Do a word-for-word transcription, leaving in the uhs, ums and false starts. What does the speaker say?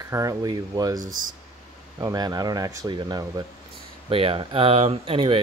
Currently was, oh man, I don't actually even know, but, but yeah. Um, anyway.